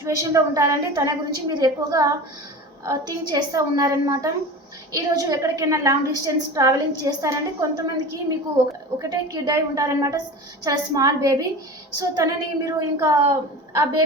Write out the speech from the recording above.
సిచ్యువేషన్లో ఉంటారండి. తన గురించి మీరు ఎక్కువగా థింక్ చేస్తూ ఉన్నారనమాట. ఈరోజు ఎక్కడికైనా long distance travelling చేస్తారండి. కొంతమందికి మీకు ఒకటే కిడ్ అయి ఉంటారనమాట, చాలా small baby. So తనని మీరు ఇంకా ఆ బేబీ.